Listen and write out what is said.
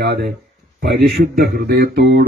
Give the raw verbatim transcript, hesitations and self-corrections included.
പരിശുദ്ധ ഹൃദയത്തോട്.